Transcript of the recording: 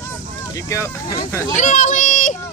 Keep going. Get it, Ollie!